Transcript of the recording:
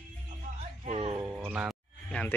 Oh, nanti.